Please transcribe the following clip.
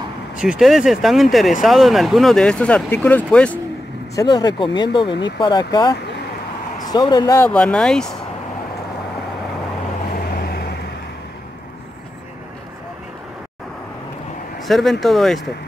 Si ustedes están interesados en alguno de estos artículos, pues se los recomiendo venir para acá sobre la Van Nuys. Observen todo esto.